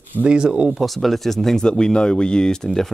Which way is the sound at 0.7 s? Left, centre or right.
Centre.